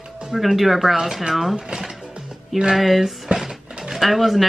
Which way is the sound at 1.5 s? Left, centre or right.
Right.